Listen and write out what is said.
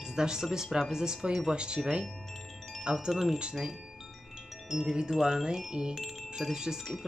Zdasz sobie sprawę ze swojej właściwej, autonomicznej, indywidualnej i przede wszystkim